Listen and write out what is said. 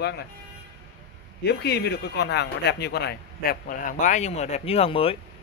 Bác này. Hiếm khi mới được cái con hàng nó đẹp như con này, đẹp mà là hàng bãi nhưng mà đẹp như hàng mới.